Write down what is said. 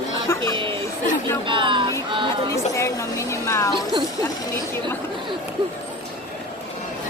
Okay, sipping cup. At least terno, Minnie Mouse. At Mickey Mouse.